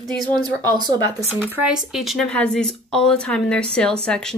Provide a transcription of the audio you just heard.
These ones were also about the same price. H&M has these all the time in their sales section.